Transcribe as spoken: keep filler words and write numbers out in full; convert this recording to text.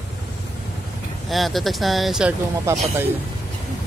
Ayan, tetext na yung sir kung mapapatay yun.